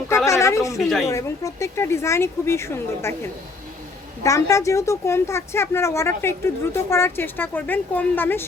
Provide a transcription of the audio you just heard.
কালারই সুন্দর এবং প্রত্যেকটা ডিজাইনই খুবই সুন্দর। দেখেন, দামটা যেহেতু কম থাকছে, আপনারা অর্ডারটা একটু দ্রুত করার চেষ্টা করবেন। কম দামে।